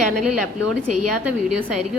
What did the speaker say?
ചാനലിൽ അപ്ലോഡ് ചെയ്യാത്ത വീഡിയോസ് ആയിരിക്കും.